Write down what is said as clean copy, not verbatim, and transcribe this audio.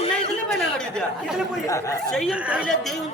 இதுல போய் நான் கிடையாது. இதுல போய் செய்யும் தொழில தெய்வம்.